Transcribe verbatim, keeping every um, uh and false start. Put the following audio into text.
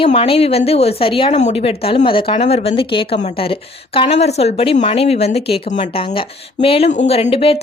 மனைவி வந்து ஒரு சரியான முடிவெடுத்தாலும் அதை கணவர் வந்து கேட்க மாட்டார். கணவர் சொல்படி மனைவி வந்து கேட்க மாட்டாங்க. மேலும் உங்கள் ரெண்டு பேர்.